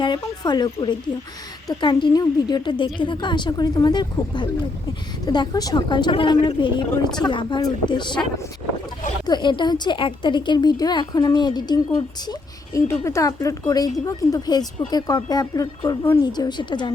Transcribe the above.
এবং ফলো করে দিও। তো কন্টিনিউ ভিডিওটা দেখতে থাকো, আশা করি তোমাদের খুব ভালো লাগবে। তো দেখো সকাল সকাল আমরা বেরিয়ে পড়েছি লাভার উদ্দেশ্যে। তো এটা হচ্ছে 1 তারিখের ভিডিও, এখন আমি এডিটিং করছি। ইউটিউবে তো আপলোড করেই দিব, কিন্তু ফেসবুকে কবে আপলোড করব নিজেও সেটা জানি।